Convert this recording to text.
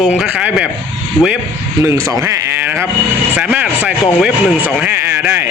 รงคล้ายๆแบบเวฟ 125R นะครับ สามารถใส่กล่องเวฟ 125R ได้